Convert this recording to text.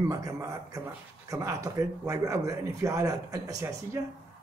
كما أعتقد، وهي أولى الانفعالات الأساسية.